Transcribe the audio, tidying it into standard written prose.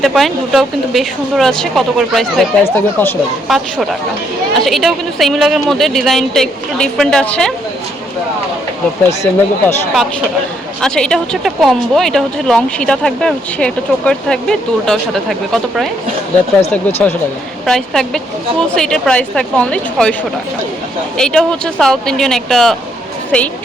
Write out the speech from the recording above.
পারেন, দুটাও কিন্তু বেশ সুন্দর আছে। কত করে প্রাইস থাকবে? প্রাইস থাকবে 500 টাকা। 500 টাকা। আচ্ছা, এটাও কিন্তু সেমি লাগের মধ্যে, ডিজাইনটা একটু ডিফারেন্ট আছে। এটা প্রাইস সেম থাকবে 500। 500 টাকা। আচ্ছা, এটা হচ্ছে একটা কম্বো, এটা হচ্ছে লং সীতা থাকবে আর হচ্ছে একটা চোকার থাকবে, দুলটাও সাথে থাকবে। কত প্রাইস? এটা প্রাইস থাকবে 600 টাকা। প্রাইস থাকবে, ফুল সেটের প্রাইস থাকবে অনলি 600 টাকা। এইটা হচ্ছে সাউথ ইন্ডিয়ান একটা সেট।